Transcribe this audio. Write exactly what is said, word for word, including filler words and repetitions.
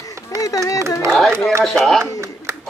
見えた見えた見えた。はい、見えました。